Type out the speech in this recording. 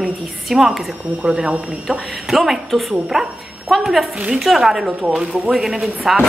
Pulitissimo, anche se comunque lo teniamo pulito, lo metto sopra. Quando lui ha finito di giocare lo tolgo. Voi che ne pensate?